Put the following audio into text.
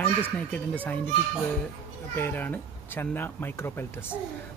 Giant snake ഹെഡിന്റെ scientific പേരാണ് ചന്ന മൈക്രോപെൽറ്റസ്.